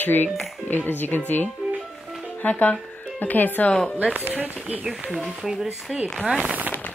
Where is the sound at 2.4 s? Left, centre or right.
Left.